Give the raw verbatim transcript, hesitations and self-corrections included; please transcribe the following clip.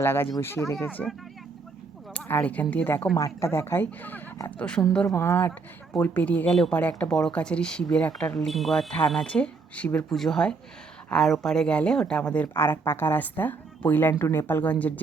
কলা গাছ বসিয়ে রেখেছে। আর এখান দিয়ে দেখো মাঠটা দেখাই, এত সুন্দর মাঠ। পোল পেরিয়ে গেলে ওপারে একটা বড় কাছারি শিবের একটা লিঙ্গ থান আছে, শিবের পুজো হয়। আর ওপারে গেলে ওটা আমাদের আর এক পাকা রাস্তা, পৈলান টু নেপালগঞ্জের।